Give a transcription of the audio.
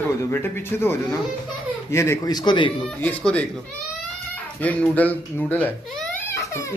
हो जाओ बेटे, पीछे तो हो जाओ ना। ये देखो, इसको देख लो, ये इसको देख लो, ये नूडल है।